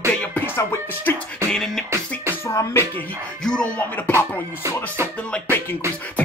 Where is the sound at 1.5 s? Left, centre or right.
Centre.